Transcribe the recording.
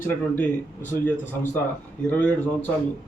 ఇచ్చినటువంటి విశ్వవిజేత సంస్థ 27 సంవత్సరాలు.